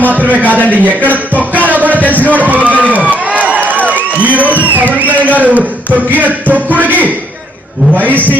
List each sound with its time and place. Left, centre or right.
0.0 s a man's voice: right
1.7 s a sound: right
2.2 s a man's voice: right
2.6 s crowd: right
4.2 s a man's voice: right